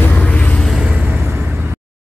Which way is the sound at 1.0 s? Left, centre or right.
Right.